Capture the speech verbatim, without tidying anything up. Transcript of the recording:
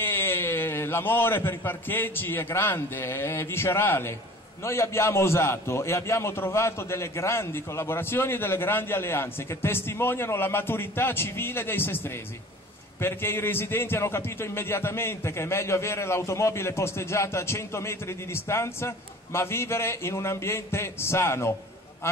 E l'amore per i parcheggi è grande, è viscerale. Noi abbiamo osato e abbiamo trovato delle grandi collaborazioni e delle grandi alleanze che testimoniano la maturità civile dei sestresi, perché i residenti hanno capito immediatamente che è meglio avere l'automobile posteggiata a cento metri di distanza, ma vivere in un ambiente sano.